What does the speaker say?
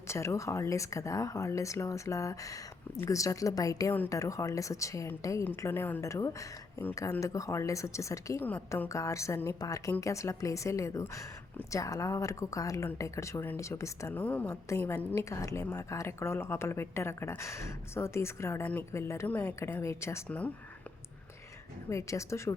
వచ్చారు. హాలిడేస్ కదా, హాలిడేస్లో అసలు గుజరాత్లో బయటే ఉంటారు. హాలిడేస్ వచ్చాయంటే ఇంట్లోనే ఉండరు. ఇంకా అందుకు హాలిడేస్ వచ్చేసరికి మొత్తం కార్స్ అన్నీ పార్కింగ్కి అసలు ప్లేసే లేదు. చాలా వరకు కార్లు ఉంటాయి ఇక్కడ చూడండి, చూపిస్తాను. మొత్తం ఇవన్నీ కార్లే. మా కార్ ఎక్కడో లోపల పెట్టారు అక్కడ. సో తీసుకురావడానికి వెళ్ళారు. మేము ఇక్కడ వెయిట్ చేస్తున్నాం. వెయిట్ చేస్తూ షూట్.